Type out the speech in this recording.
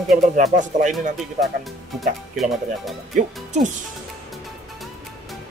Kilometer berapa? Setelah ini nanti kita akan buka kilometernya berapa. Yuk, cus!